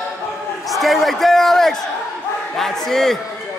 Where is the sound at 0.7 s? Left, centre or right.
Centre.